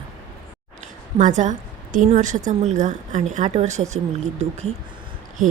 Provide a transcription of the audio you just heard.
माझा 3 वर्षाचा मुलगा आणि 8 वर्षाची मुलगी दोघी हे.